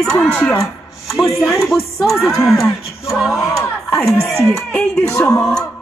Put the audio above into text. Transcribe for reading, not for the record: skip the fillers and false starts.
گنچیا با ضرب و ساز و تنبک، عروسی عید شما.